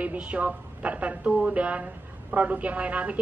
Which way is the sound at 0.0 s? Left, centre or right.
Right.